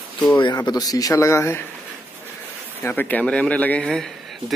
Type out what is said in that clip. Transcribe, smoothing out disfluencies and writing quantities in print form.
तो यहाँ पे तो शीशा लगा है, यहाँ पे कैमरे वैमरे लगे हैं।